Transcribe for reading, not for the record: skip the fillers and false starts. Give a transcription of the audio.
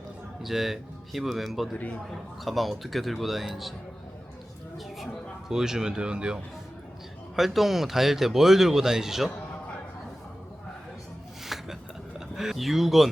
이제 히브 멤버들이 가방 어떻게 들고 다니는지 보여주면 되는데요. 활동 다닐 때 뭘 들고 다니시죠? 유건.